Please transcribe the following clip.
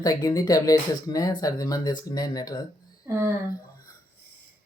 తగ్గింది, టాబ్లెట్స్ వేసుకున్నా, సర్ది మందు వేసుకున్నా అన్నట్టు. ఆ.